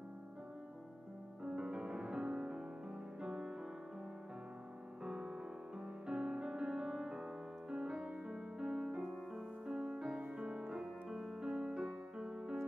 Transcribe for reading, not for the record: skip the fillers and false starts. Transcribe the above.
(no speech)